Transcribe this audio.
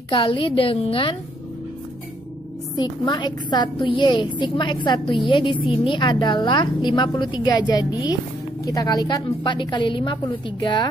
Kali dengan sigma X1Y. Sigma X1Y di sini adalah 53. Jadi kita kalikan 4 dikali 53.